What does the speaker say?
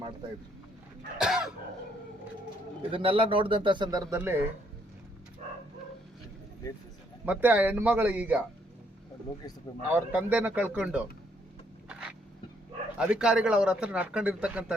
ಮಾಡ್ತಾ ಇದ್ರು. ಇದನ್ನೆಲ್ಲ ನೋಡಿದಂಥ ಸಂದರ್ಭದಲ್ಲಿ ಮತ್ತೆ ಆ ಹೆಣ್ಮಗಳು ಈಗ ಅವ್ರ ತಂದೆನ ಕಳ್ಕೊಂಡು ಅಧಿಕಾರಿಗಳು ಅವ್ರ ಹತ್ರ ನಡ್ಕೊಂಡಿರ್ತಕ್ಕಂಥ.